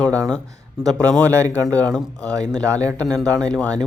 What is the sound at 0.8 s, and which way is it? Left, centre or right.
Speech, centre.